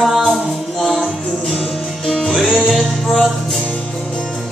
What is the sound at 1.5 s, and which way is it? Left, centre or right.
Music, left.